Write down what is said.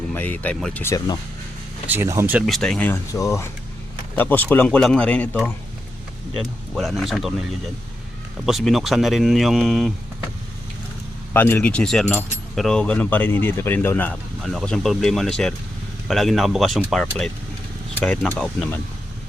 May time ulit si sir, no? Kasi na home service tayo ngayon. So tapos kulang-kulang na rin ito. Diyan, wala nang isang tornilyo dyan. Tapos binuksan na rin yung panel gauge ni sir, no? Pero ganun pa rin, hindi pa rin daw na ano, kasi ang problema ni sir, palagi nakabukas yung park light. So, kahit naka-off naman.